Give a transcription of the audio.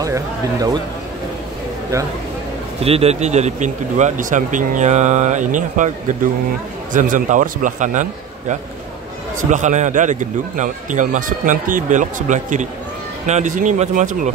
Ya, bin Daud ya. Jadi dari pintu 2 di sampingnya ini apa gedung Zamzam Tower sebelah kanan ya. Sebelah kanannya ada gedung. Nah, tinggal masuk nanti belok sebelah kiri. Nah, di sini macam-macam loh.